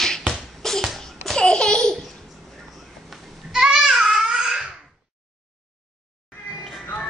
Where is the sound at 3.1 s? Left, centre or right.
Centre.